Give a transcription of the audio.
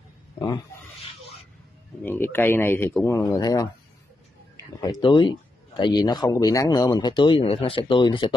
Đó. Những cái cây này thì cũng mọi người thấy không, phải tưới, tại vì nó không có bị nắng nữa, mình phải tưới nó sẽ tươi, nó sẽ tốt.